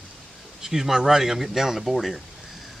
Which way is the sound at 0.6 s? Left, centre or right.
Centre.